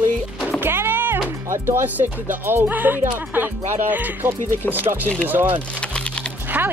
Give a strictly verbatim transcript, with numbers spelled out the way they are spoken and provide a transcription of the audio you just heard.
Get him! I dissected the old beat up bent rudder to copy the construction design. How